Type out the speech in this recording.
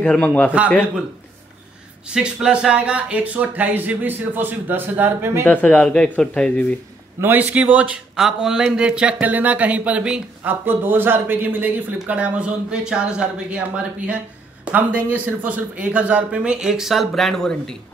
घर मंगवा सकते हैं। बिल्कुल। 6 प्लस आएगा, 128 GB सिर्फ और सिर्फ 10,000 रुपये में। 10,000 का 128 GB। Noise की वॉच आप online rate check कर लेना कहीं पर भी, आपको 2000 रुपये की मिलेगी फ्लिपकार्ट अमेज़न पे, 4000 रुपये की MRP है। हम देंगे सिर्फ और सिर्फ 1000 रुपये में, 1 साल ब्रांड वारंटी।